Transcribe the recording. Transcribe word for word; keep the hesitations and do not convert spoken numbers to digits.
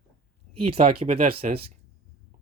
İyi takip ederseniz.